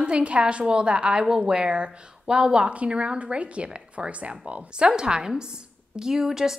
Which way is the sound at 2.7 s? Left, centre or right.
Right.